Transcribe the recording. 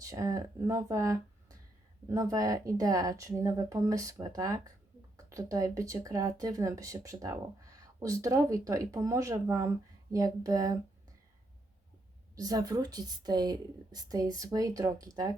Nowe idee, czyli nowe pomysły, tak? Tutaj bycie kreatywnym by się przydało. Uzdrowi to i pomoże Wam jakby zawrócić z tej złej drogi, tak?